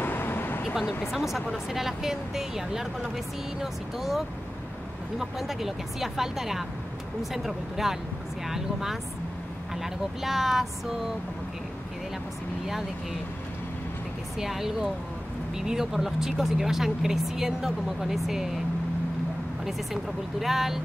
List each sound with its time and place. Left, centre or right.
0.0 s vehicle: left
1.1 s speech: centre
5.2 s speech: centre
14.4 s speech: centre
19.6 s speech: centre